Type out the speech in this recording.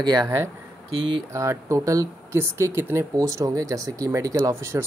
गया है कि टोटल किसके कितने पोस्ट होंगे, जैसे कि मेडिकल ऑफिसर्स।